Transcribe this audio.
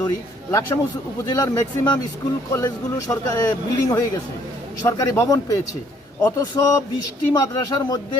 ধরি, লাকসাম উপজেলার maximum school কলেজগুলো সরকার বিল্ডিং হয়ে গেছে, সরকারি ভবন পেয়েছে, অথচ 20টি মাদ্রাসার মধ্যে।